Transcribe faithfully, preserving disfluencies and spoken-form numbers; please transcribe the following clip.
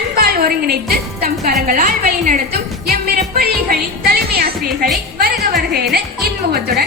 அன்பால் ஒருங்கிணைத்து தம் கரங்களால் வழி நடத்தும் எம்மிரு பள்ளிகளின் தலைமை ஆசிரியர்களை வருக வருக என இன்முகத்துடன்.